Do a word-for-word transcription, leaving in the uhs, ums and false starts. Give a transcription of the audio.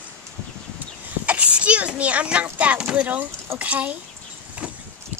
Excuse me, I'm not that little, okay?